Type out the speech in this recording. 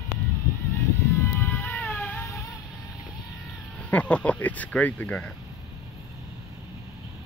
Oh, it scraped the ground.